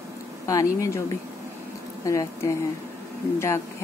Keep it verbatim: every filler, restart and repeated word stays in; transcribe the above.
पानी में जो भी रहते हैं। डक।